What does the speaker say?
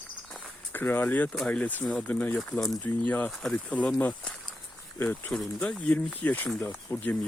Kraliyet ailesinin adına yapılan dünya haritalama turunda 22 yaşında bu gemi.